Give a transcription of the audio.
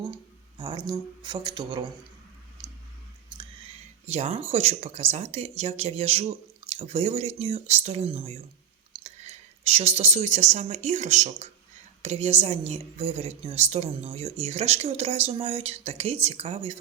Гарну фактуру. Я хочу показати, як я в'яжу виворітньою стороною. Що стосується саме іграшок, при в'язанні виворітньою стороною іграшки одразу мають такий цікавий.